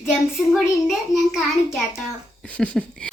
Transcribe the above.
ജംസും കൂടി ഉണ്ട്, ഞാൻ കാണിക്കാട്ടോ.